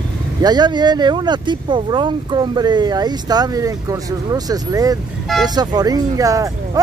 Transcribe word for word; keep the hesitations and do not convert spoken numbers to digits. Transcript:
Y allá viene una tipo Bronco, hombre. Ahí está, miren, con sus luces L E D, esa foringa.